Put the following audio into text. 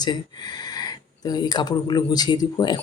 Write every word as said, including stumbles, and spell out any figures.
তো এই কাপড়গুলো গুছিয়ে দিব। এখন।